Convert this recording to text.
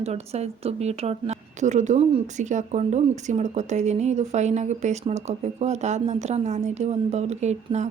ದೊಡ್ಡ ಸೈಜ್ದು ಬೀಟ್ರೋಟ್ನ ತುರಿದು ಮಿಕ್ಸಿಗೆ ಹಾಕ್ಕೊಂಡು ಮಿಕ್ಸಿ ಮಾಡ್ಕೊತಾ ಇದ್ದೀನಿ. ಇದು ಫೈನಾಗಿ ಪೇಸ್ಟ್ ಮಾಡ್ಕೋಬೇಕು. ಅದಾದ ನಂತರ ನಾನಿಲ್ಲಿ ಒಂದು ಬೌಲ್ಗೆ ಹಿಟ್ಟನ್ನ.